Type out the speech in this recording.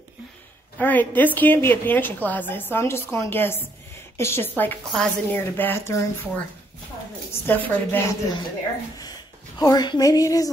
All right, this can't be a pantry closet, so I'm just going to guess it's just like a closet near the bathroom for stuff for the bathroom. Or maybe it is.